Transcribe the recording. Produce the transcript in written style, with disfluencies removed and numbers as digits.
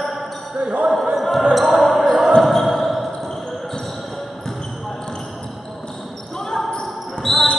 Stay high, stay high, stay high.